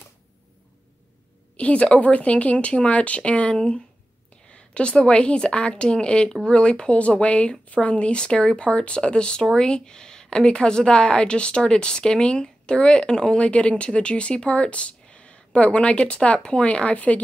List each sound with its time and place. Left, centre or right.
1.6 s speech: left